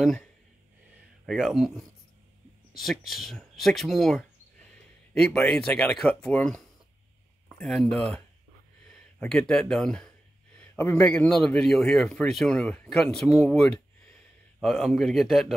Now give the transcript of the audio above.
I got six more 8x8s I got to cut for them, and I get that done. I'll be making another video here pretty soon of cutting some more wood. I'm going to get that done.